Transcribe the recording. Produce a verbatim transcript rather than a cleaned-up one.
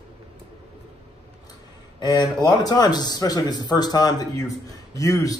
And a lot of times, especially if it's the first time that you've used